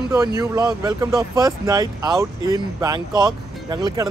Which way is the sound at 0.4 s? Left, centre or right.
Centre.